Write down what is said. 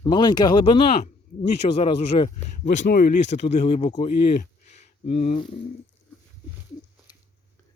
Маленька глибина, нічого зараз уже весною лізти туди глибоко. І